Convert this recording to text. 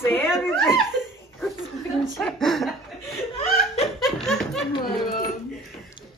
Sea, dice. Oh my God.